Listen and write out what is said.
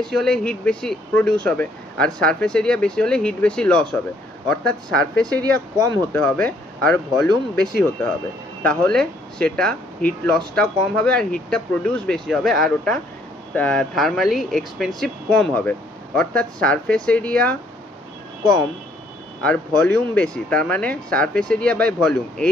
বেশি হলে হিট বেশি প্রডিউস হবে, আর সারফেস এরিয়া বেশি হলে হিট বেশি লস হবে। অর্থাৎ সারফেস এরিয়া কম হতে হবে আর ভলিউম বেশি হতে হবে, তাহলে সেটা হিট লসটাও কম হবে আর হিটটা প্রডিউস বেশি হবে আর ওটা থার্মালি এক্সপেন্সিভ কম হবে। অর্থাৎ সারফেস এরিয়া কম আর ভলিউম বেশি, তার মানে surface area by volume. এই।